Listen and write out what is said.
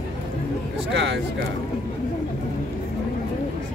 SK, SK.